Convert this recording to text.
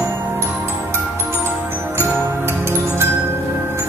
(no speech)